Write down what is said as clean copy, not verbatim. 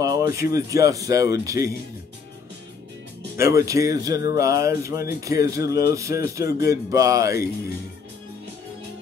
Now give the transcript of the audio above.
Mama, she was just 17. There were tears in her eyes when he kissed her little sister goodbye.